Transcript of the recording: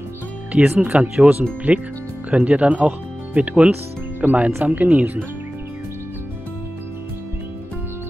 Diesen grandiosen Blick könnt ihr dann auch mit uns gemeinsam genießen.